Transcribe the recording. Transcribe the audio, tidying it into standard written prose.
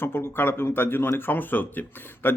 সম্পর্ক খারাপ এবং তার জন্য অনেক সমস্যা হচ্ছে। তার